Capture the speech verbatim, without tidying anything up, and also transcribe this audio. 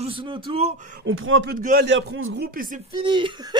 Joue sous nos tours, on prend un peu de gold et après on se groupe et c'est fini.